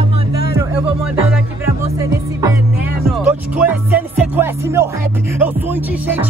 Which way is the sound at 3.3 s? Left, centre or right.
Centre.